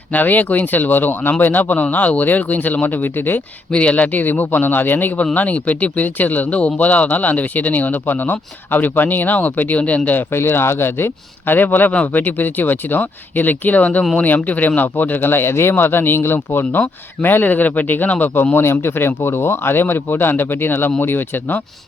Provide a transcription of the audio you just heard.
நிறைய குயின் செல் வரும். நம்ம என்ன பண்ணணும்னா அது ஒரே ஒரு குயின் செல்லை மட்டும் விட்டுட்டு மீதி எல்லாத்தையும் ரிமூவ் பண்ணணும். அது என்றைக்கு பண்ணணும்னா நீங்கள் பெட்டி பிரிச்சதுலேருந்து 9வது நாள் அந்த விஷயத்தை நீங்கள் வந்து பண்ணணும். அப்படி பண்ணிங்கன்னா உங்கள் பெட்டி வந்து எந்த ஃபெயிலியரும் ஆகாது. அதே போல் இப்போ நம்ம பெட்டி பிரித்து வச்சுட்டோம். இதில் கீழே வந்து 3 எம்டி ஃப்ரேம் நான் போட்டிருக்கேன்ல, அதே மாதிரி தான் நீங்களும் போடணும். மேலே இருக்கிற பெட்டிக்கும் நம்ம இப்போ 3 எம்டி ஃப்ரேம் போடுவோம். அதே மாதிரி போட்டு அந்த பெட்டியை நல்லா மூடி வச்சிடணும்.